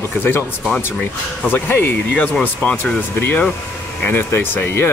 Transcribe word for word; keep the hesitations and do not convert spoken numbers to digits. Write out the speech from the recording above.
Because they don't sponsor me. I was like, hey, do you guys want to sponsor this video? And if they say yes,